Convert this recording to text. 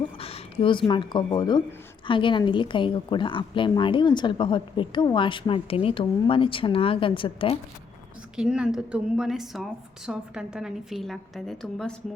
Use ಮಾಡ್ಕೋಬೋದು. ಹಾಗೆ ನಾನಿಲ್ಲಿ ಕೈಗೂ ಕೂಡ ಅಪ್ಲೈ ಮಾಡಿ ಒಂದು ಸ್ವಲ್ಪ ಹೊತ್ತು ಬಿಟ್ಟು ವಾಶ್ ಮಾಡ್ತೀನಿ. ತುಂಬಾ ಚೆನ್ನಾಗಿ ಅನಿಸುತ್ತೆ. ಸ್ಕಿನ್ ಅಂತೂ ತುಂಬಾ ಸಾಫ್ಟ್ ಸಾಫ್ಟ್ ಅಂತ ನನಗೆ ಫೀಲ್ ಆಗ್ತಾಯಿದೆ. ತುಂಬ ಸ್ಮೂತ್.